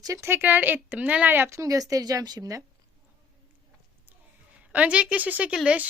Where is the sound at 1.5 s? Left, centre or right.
Right.